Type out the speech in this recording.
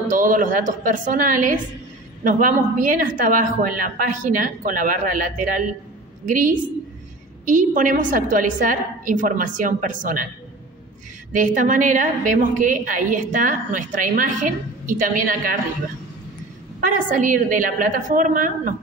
Todos los datos personales, nos vamos bien hasta abajo en la página con la barra lateral gris y ponemos actualizar información personal. De esta manera vemos que ahí está nuestra imagen y también acá arriba. Para salir de la plataforma nos